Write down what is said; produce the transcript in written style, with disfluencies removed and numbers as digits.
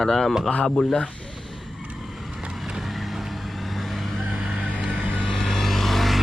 Para makahabol na.